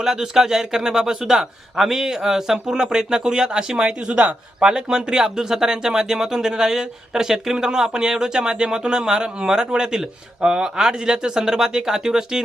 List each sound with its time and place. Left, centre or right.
0.0 s speech: centre